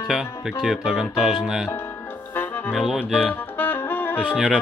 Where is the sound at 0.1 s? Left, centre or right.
Centre.